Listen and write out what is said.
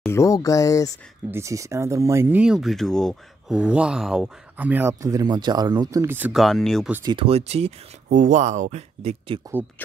Hello guys, this is another my new video. Wow, আমি আপনাদের মাঝে আরও নতুন কিছু গান নিয়ে উপস্থিত হয়েছি। ওয়াও, দেখতে খুব।